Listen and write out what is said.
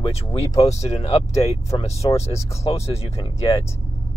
Which we posted an update from a source as close as you can get.